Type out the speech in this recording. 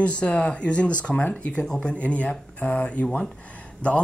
Using this command, you can open any app you want. The